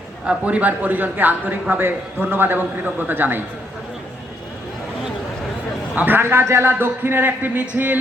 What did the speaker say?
পরিবার পরিজনকে আন্তরিকভাবে ধন্যবাদ এবং কৃতজ্ঞতা জানাই। ঢাকা জেলা দক্ষিণের একটি মিছিল।